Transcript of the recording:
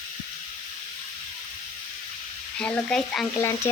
Hello guys, uncle aunty.